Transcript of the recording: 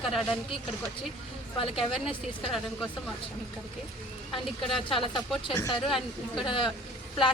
తీసుకురావడానికి ఇక్కడికి వచ్చి వాళ్ళకి అవేర్నెస్ తీసుకురావడం కోసం వచ్చాము ఇక్కడికి. అండ్ ఇక్కడ చాలా సపోర్ట్ చేశారు. అండ్ ఇక్కడ.